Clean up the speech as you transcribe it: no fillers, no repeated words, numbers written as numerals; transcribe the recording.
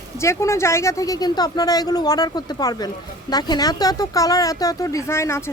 যে কোনো জায়গা থেকে কিন্তু আপনারা এগুলো অর্ডার করতে পারবেন। দেখেন এত এত কালার, এত এত ডিজাইন আছে।